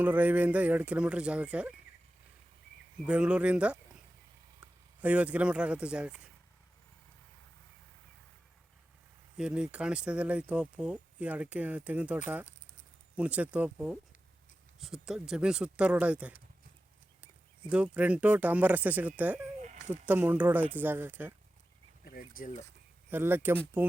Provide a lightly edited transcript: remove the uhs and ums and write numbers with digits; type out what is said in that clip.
Bengaluru ಹೈವೇಯಿಂದ 2 kilometre ಜಾಗಕ್ಕೆ, ಬೆಂಗಳೂರಿಂದ 50 kilometre ಆಗುತ್ತೆ ಜಾಗಕ್ಕೆ. ಏನು ಈಗ ಕಾಣಿಸ್ತಾಯಿದೆಲ್ಲ ಈ ತೋಪು, ಈ ಅಡಿಕೆ ತೆಂಗಿನ ತೋಟ, ಹುಣಸೆ ತೋಪು, ಸುತ್ತ ಜಮೀನು ಸುತ್ತ ರೋಡ್ ಐತೆ. ಇದು ಫ್ರಂಟು ಡಾಂಬರ್ ರಸ್ತೆ ಸಿಗುತ್ತೆ, ಸುತ್ತ ಮಣ್ಣು ರೋಡ್ ಐತೆ ಜಾಗಕ್ಕೆ. Red gel. ಎಲ್ಲ ಕೆಂಪು.